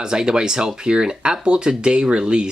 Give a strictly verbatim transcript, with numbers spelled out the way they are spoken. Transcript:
As iDevice Help here, an Apple Today release.